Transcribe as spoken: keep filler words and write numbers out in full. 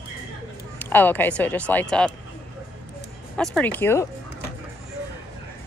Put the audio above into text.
Oh, okay, so it just lights up. That's pretty cute.